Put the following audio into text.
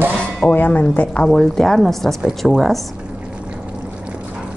Obviamente a voltear nuestras pechugas.